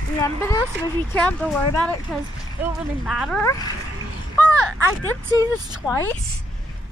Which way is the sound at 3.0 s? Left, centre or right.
Centre.